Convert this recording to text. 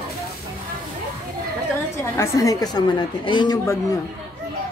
Asan yung kasama natin? Ayun yung bag niya.